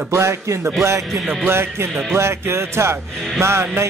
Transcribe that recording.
The black in the black in the black in the black attire. My name.